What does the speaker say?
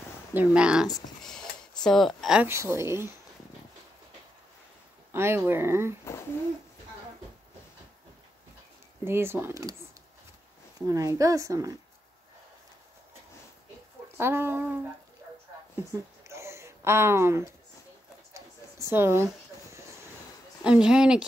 Their mask. So actually, I wear these ones when I go somewhere. Ta-da! So I'm trying to